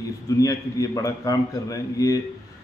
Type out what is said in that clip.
इस दुनिया के लिए बड़ा काम कर रहे हैं। ये।